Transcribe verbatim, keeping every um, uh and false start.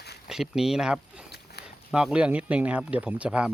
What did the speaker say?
คลิปนี้นะครับ นอกเรื่องนิดนึงนะครับ เดี๋ยวผมจะพา